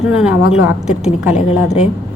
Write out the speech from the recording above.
ನಾನು ಯಾವಾಗಲೂ ಹಾಕ್ತಿರ್ತೀನಿ ಕಲೆಗಳಾದರೆ.